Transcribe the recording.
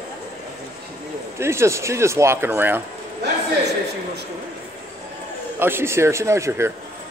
She's just walking around. Oh, she's here. She knows you're here.